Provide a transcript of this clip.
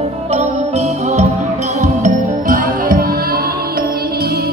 ป้องคุ้มครอง ไมรี